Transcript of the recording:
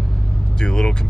Do a little